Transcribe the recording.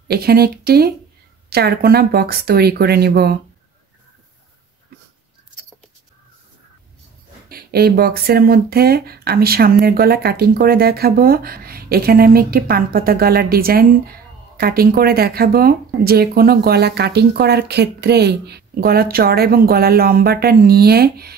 এখানে একটি চারকোনা বক্স তৈরি করে নিব। এই বক্সের মধ্যে আমি সামনের গলা কাটিং করে দেখাবো। এখানে আমি একটি পানপাতা গলার ডিজাইন কাটিং করে দেখাবো। যে কোনো গলা কাটিং করার ক্ষেত্রেই গলা চড়া এবং গলা লম্বাটা নিয়ে